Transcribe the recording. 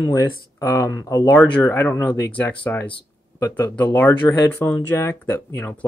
With a larger, I don't know the exact size, but the larger headphone jack that, you know,